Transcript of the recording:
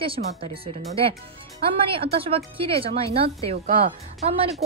てしまったりするので、あんまり私は綺麗じゃないなっていうか、あんまりこ